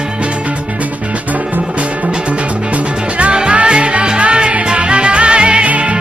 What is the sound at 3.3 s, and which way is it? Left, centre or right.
Music, right.